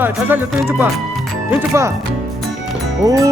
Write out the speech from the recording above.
잘 살려. 또 왼쪽 발. 왼쪽 발. 오.